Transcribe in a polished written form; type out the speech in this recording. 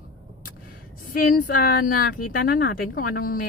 Since nakita na natin kung anong